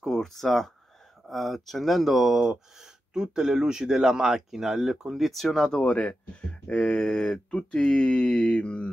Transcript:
Corsa, accendendo tutte le luci della macchina, il condizionatore, tutti.